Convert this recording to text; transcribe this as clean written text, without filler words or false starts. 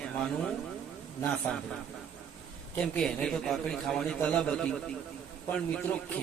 માનું ના સાંભળ્યું, કેમ કે એને તો કાકડી ખાવાની તલબ હતી. પણ મિત્રો.